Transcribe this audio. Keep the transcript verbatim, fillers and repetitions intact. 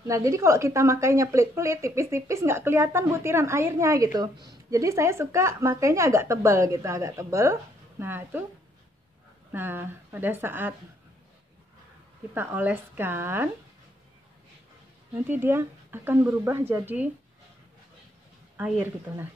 Nah, jadi kalau kita makainya pelit-pelit, tipis-tipis, nggak kelihatan butiran airnya gitu. Jadi saya suka makainya agak tebal gitu, agak tebal. Nah, itu. Nah, pada saat kita oleskan, nanti dia akan berubah jadi air gitu. Nah,